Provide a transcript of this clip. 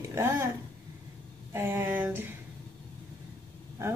That. And